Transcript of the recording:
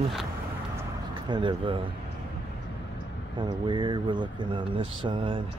Kind of weird. We're looking on this side.